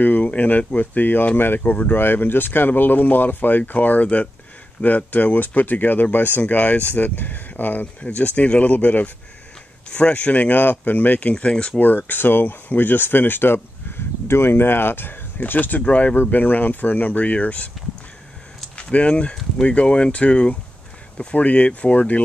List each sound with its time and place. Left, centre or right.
0.0 s speech: left
2.0 s speech: left
6.5 s speech: left
9.8 s speech: centre
10.5 s speech: left
12.1 s speech: left
15.9 s speech: left
16.2 s speech: left
18.8 s speech: left